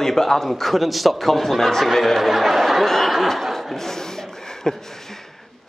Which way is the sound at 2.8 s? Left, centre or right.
Centre.